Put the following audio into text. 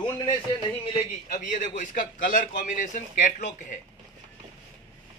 ढूंढने से नहीं मिलेगी। अब ये देखो इसका colour combination catalogue है।